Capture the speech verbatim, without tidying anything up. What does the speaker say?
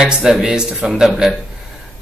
The waste from the blood.